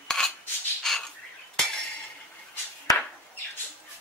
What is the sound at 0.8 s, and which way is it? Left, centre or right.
Bird, centre.